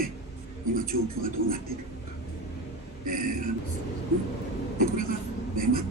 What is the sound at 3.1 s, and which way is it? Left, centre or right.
Speech, right.